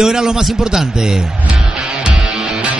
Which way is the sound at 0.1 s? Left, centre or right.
Centre.